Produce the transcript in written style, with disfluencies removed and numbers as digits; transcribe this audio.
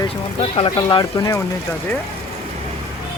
దేశం అంతా కళకళలాడుతూనే ఉండింటుంది.